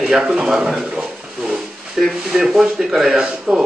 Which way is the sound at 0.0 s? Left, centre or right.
Centre.